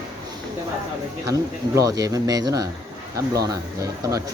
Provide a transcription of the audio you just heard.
Hab nplog ces me me xwb na, hab nplog na, qhov no.